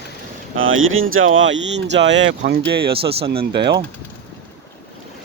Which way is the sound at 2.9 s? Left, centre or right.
Right.